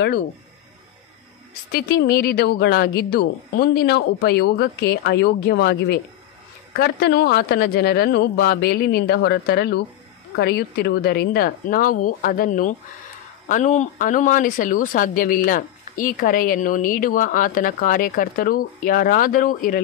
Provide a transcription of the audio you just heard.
ಸ್ಥಿತಿ ಮೀರಿದವುಗಳಾಗಿದ್ದು ಮುಂದಿನ ಉಪಯೋಗಕ್ಕೆ ಅಯೋಗ್ಯವಾಗಿವೆ. ಕರ್ತನು ಆತನ ಜನರನ್ನು ಬಾಬೆಲಿನಿಂದ ಹೊರತರಲು ಕರೆಯುತ್ತಿರುವುದರಿಂದ ನಾವು ಅದನ್ನು ಅನುಮಾನಿಸಲು ಸಾಧ್ಯವಿಲ್ಲ. ಈ ಕರೆಯನ್ನು ನೀಡುವ ಆತನ ಕಾರ್ಯಕರ್ತರು ಯಾರಾದರೂ ಇರಲಿ.